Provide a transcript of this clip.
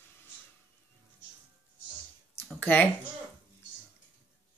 Okay.